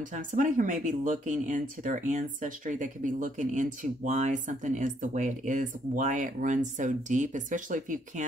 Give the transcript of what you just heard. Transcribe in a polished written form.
Time. Somebody here may be looking into their ancestry. They could be looking into why something is the way it is, why it runs so deep, especially if you